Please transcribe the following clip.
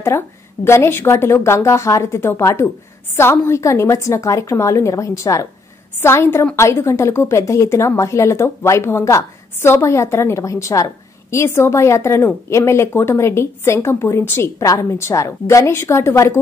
గణేష్ ఘాటులో గంగా హారతితో పాటు సామూహిక నిమజ్జన కార్యక్రమాలు నిర్వహించారు. సాయంత్రం 5 గంటలకు పెద్ద ఎత్తున మహిళలతో వైభవంగా శోభాయాత్ర నిర్వహించారు. ఈ శోభాయాత్రను ఎమ్మెల్యే కోటంరెడ్డి శంఖం పూరించి ప్రారంభించారు. గణేష్ ఘాటు వరకు.